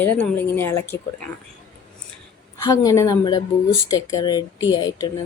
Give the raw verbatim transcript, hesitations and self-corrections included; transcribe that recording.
നമ്മളിങ്ങനെ ഇളക്കി കൊടുക്കണം. അങ്ങനെ നമ്മുടെ ബൂസ്റ്റൊക്കെ റെഡി ആയിട്ടുണ്ട്.